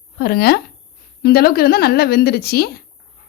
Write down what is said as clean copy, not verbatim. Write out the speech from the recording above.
பாருங்கள், இந்த அளவுக்கு இருந்தால் நல்லா வெந்துடுச்சு.